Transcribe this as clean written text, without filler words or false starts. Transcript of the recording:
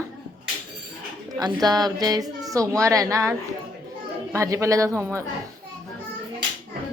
आमचा जे सोमवार आहे ना आज, भाजीपाल्याचा सोमवार.